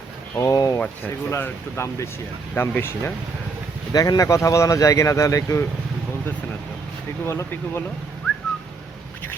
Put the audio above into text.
ও আচ্ছা। সেগুলার একটু দাম বেশি আর কি। দাম বেশি না? দেখেন না কথা বলানো যায় কিনা তাহলে একটু। বলতেছে না তো। পিকু বলো, পিকু বলো।